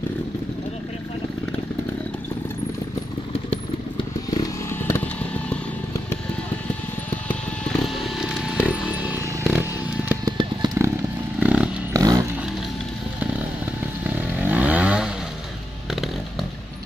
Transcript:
Todos preparados.